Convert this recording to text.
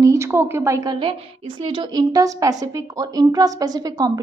नीच को ऑक्यूपाई कर रहे हैं, इसलिए जो इंटरस्पेसिफिक और इंट्रास्पेसिफिक।